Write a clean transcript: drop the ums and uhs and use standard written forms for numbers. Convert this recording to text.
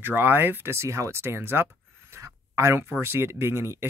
Drive to see how it stands up. I don't foresee it being any